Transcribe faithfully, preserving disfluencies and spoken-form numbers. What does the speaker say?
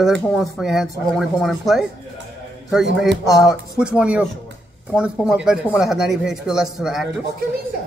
Pokemon from your hand to one Pokemon in play. So you may uh, switch one of your opponent's Pokemon, bench Pokemon that have ninety H P or less to the active.